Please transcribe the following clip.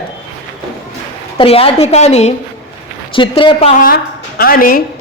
तर या ठिकाणी चित्रे पहा आणि.